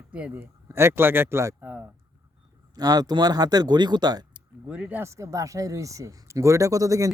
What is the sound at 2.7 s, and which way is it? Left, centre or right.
Speech, right.